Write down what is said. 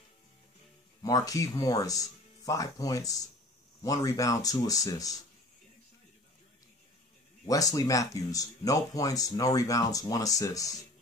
Markieff Morris, 5 points, 1 rebound, 2 assists. Wesley Matthews, no points, no rebounds, 1 assist.